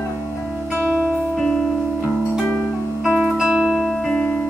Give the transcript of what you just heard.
(no speech)